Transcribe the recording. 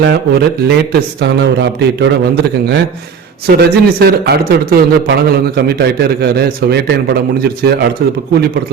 ஒரு லேட்டஸ்டான ஒரு அப்டேட்டோட வந்திருக்குங்க. ஸோ ரஜினி சார் அடுத்தடுத்து வந்து படங்கள் வந்து கமிட் ஆகிட்டே இருக்காரு. ஸோ வேட்டையன் படம் முடிஞ்சிருச்சு. அடுத்தது இப்போ கூலி படத்தில்.